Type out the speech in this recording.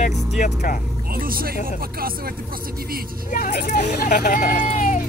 Секс, детка. Он уже его показывает, ты просто не видишь.